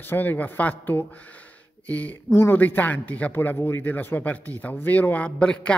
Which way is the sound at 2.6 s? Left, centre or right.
Left.